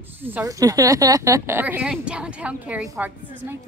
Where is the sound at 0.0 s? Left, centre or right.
Centre.